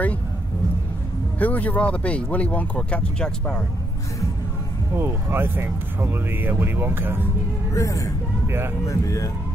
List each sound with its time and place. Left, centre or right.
1.4 s speech: centre
4.9 s speech: right
7.7 s speech: left
8.5 s speech: right
8.8 s speech: left